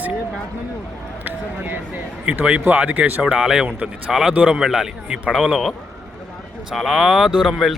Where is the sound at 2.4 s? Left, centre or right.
Right.